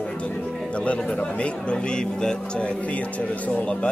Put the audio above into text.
And the little bit of make-believe that theatre is all about.